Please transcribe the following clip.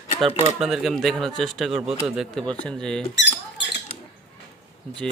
তারপর আপনাদেরকে আমি দেখানোর চেষ্টা করব। তো দেখতে পাচ্ছেন যে।